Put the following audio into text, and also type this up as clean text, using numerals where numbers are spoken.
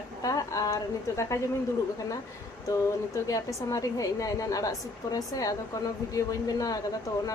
ᱟᱨ ᱱᱤᱛᱚᱜ ᱫᱟᱠᱟ ᱡᱚᱢᱤᱧ ᱫᱩᱲᱩᱵ ᱟᱠᱟᱱᱟ᱾ ᱛᱚ ᱱᱤᱛᱚᱜ ᱜᱮ ᱟᱯᱮ ᱥᱟᱢᱟᱝ ᱨᱤᱧ ᱦᱮᱡ ᱮᱱᱟ, ᱮᱱᱟᱱ ᱟᱲᱟᱜ ᱥᱤᱫ ᱯᱚᱨᱮ ᱥᱮ ᱟᱫᱚ ᱠᱳᱱᱳ ᱵᱷᱤᱰᱤᱭᱳ ᱵᱟᱹᱧ ᱵᱮᱱᱟᱣ ᱟᱠᱟᱫᱟ, ᱛᱚ ᱚᱱᱟ